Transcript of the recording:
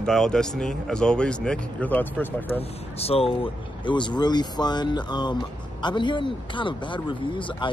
Dial Destiny. As always, Nick, your thoughts first, my friend. So it was really fun. I've been hearing kind of bad reviews. I